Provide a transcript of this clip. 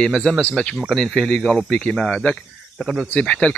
مازال ما سمعتش مقنين فيه les galopés كيما هذاك، تقدر تصيب حتى.